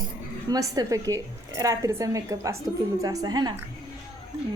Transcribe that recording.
मस्तपैकी रात्रीचा मेकअप असतो पिलूचा असा, है ना.